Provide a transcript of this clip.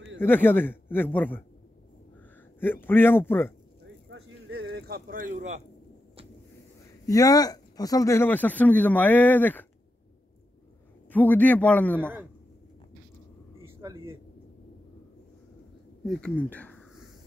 ये देख, देख देख बर्फ ये फलियां ऊपर। यह फसल देख लो भाई सरसों की जमा, ये देख फूक दिए पालन जमा। इसका लिए एक मिनट।